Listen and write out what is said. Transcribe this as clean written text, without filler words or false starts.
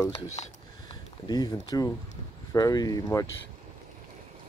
Houses, and even two very much.